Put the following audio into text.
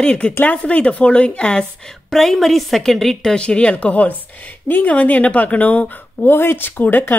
இருக்குது. Classify the following as primary, secondary, tertiary alcohols. நீங்கள் வந்து என்ன பார்க்கணும்? OH கூட.